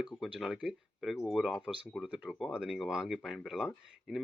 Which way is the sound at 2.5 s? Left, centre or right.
Centre.